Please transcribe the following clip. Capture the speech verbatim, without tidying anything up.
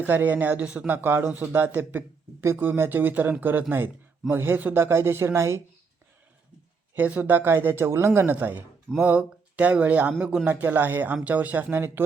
अधिकारी यांनी अधिसूचना काढूनसुद्धा ते पीक पीक विम्याचे वितरण करत नाहीत. मग हे सुद्धा कायदेशीर नाही, हे सुद्धा कायद्याचे उल्लंघनच आहे. मग त्यावेळी आम्ही गुन्हा केला आहे, आमच्यावर शासनाने.